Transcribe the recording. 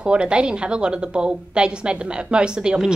Quarter, they didn't have a lot of the ball. They just made the most of the opportunities.